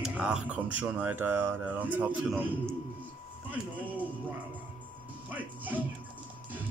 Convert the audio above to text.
Ach, komm schon, Alter, der hat uns hops genommen.